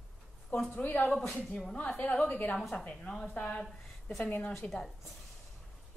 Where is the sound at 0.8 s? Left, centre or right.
Left.